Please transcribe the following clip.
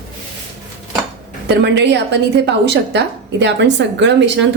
तर मंडळी, आपण इथे पाहू शकता, इथे आपण सगळं मिश्रण.